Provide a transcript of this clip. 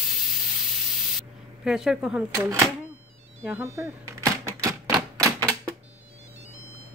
Pressure को हम खोलते हैं यहाँ पर।